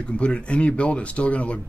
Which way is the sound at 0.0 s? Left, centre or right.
Centre.